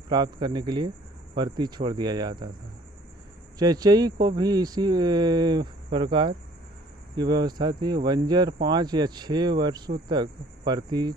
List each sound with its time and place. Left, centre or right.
0.1 s speech: centre
3.5 s speech: centre